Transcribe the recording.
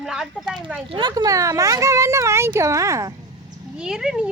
அடுத்த டைம் வாங்கிக்கலாம். உனக்கு மாங்காய் வேணா வாங்கிக்கோவா. இரு நீ.